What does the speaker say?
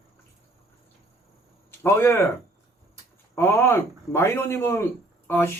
아, 예. 아, 마이너님은, 아,